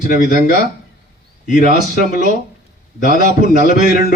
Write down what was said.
విధంగా ఈ రాష్ట్రంలో దాదాపు 42.